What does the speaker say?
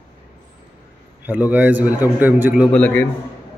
Hello guys, welcome to MG Global again.